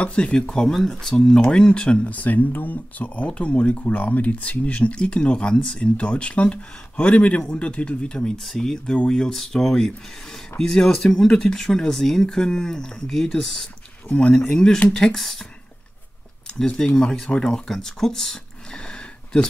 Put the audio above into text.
Herzlich willkommen zur neunten Sendung zur orthomolekularmedizinischen Ignoranz in Deutschland. Heute mit dem Untertitel Vitamin C, The Real Story. Wie Sie aus dem Untertitel schon ersehen können, geht es um einen englischen Text. Deswegen mache ich es heute auch ganz kurz. Das